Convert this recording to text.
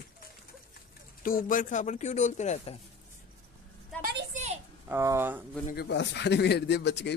तू ऊपर खाबर क्यों डोलते रहता है? गुन्नू के पास पानी भेज दिया, बच गई।